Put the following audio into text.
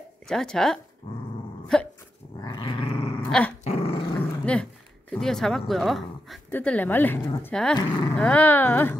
자, 자. 아, 네, 드디어 잡았고요. 뜯을래 말래. 자, 아.